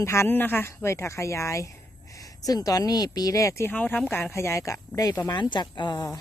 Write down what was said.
พันธุ์นะคะ ไว้ถ้าขยาย ซึ่งตอนนี้ปีแรกที่เฮาทำการขยายก็ได้ประมาณจาก